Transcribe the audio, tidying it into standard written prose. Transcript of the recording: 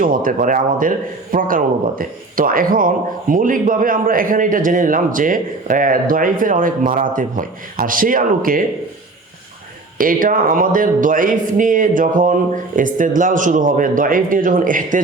হতে পারে আমাদের প্রকার অনুপাতে। তো এখন মৌলিকভাবে আমরা এখানে এটা জেনে নিলাম যে দঈফের অনেক মারাতেব হয়, আর সেই আলোকে এটা আমাদের দঈফ নিয়ে যখন ইস্তেদলাল শুরু হবে, দঈফ নিয়ে যখন।